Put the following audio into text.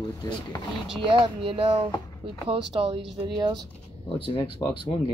With this game. VGM, you know, we post all these videos. Oh, it's an Xbox One game.